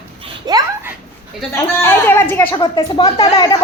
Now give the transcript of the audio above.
এটা দাদা। এই যে এবার জিজ্ঞাসা করতেছে, বড় দাদা এটা।